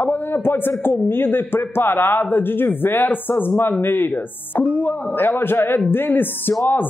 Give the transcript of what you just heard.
A banana pode ser comida e preparada de diversas maneiras. Crua, ela já é deliciosa.